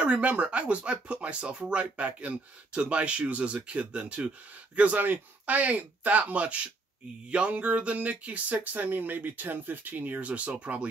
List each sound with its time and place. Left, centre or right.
0.0 s speech: right
5.0 s speech: right